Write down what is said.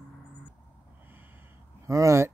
All right.